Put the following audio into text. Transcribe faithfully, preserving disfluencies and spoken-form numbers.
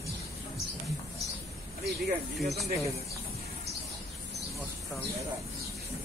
Pichta.